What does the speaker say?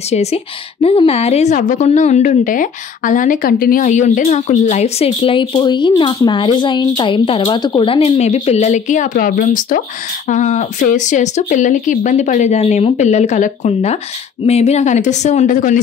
చేసి నాకు మ్యారేజ్ అవ్వకుండా ఉండుంటే, అలానే కంటిన్యూ అయ్యి ఉంటే నాకు లైఫ్ సెటిల్ అయిపోయి నాకు మ్యారేజ్ అయిన టైం తర్వాత కూడా నేను మేబీ పిల్లలకి ఆ ప్రాబ్లమ్స్తో ఫేస్ చేస్తూ పిల్లలకి ఇబ్బంది పడేదాన్నేమో పిల్లలు కలగకుండా. మేబీ నాకు అనిపిస్తూ ఉంటుంది కొన్ని.